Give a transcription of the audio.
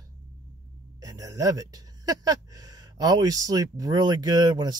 And I love it. I always sleep really good when it's